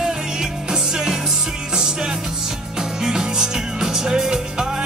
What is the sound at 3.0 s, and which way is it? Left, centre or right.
Music, centre.